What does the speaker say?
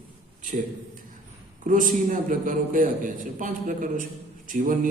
છે. કૃષિના પ્રકારો કયા કયા છે? પાંચ પ્રકારો છે. જીવન.